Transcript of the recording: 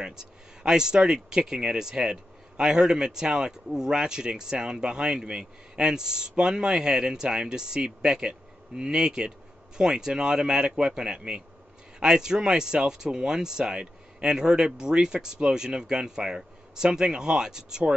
I started kicking at his head. I heard a metallic ratcheting sound behind me and spun my head in time to see Beckett, naked, point an automatic weapon at me. I threw myself to one side and heard a brief explosion of gunfire. Something hot tore